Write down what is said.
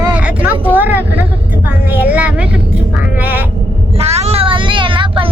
அதுக்குமா போடுற கூட கொடுத்துருப்பாங்க, எல்லாமே கொடுத்துருப்பாங்க. நாங்க வந்து என்ன.